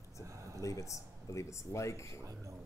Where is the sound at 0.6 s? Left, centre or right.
Left.